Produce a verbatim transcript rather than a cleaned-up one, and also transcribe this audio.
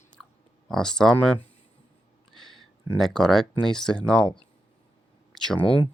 А саме некоректний сигнал. Чому?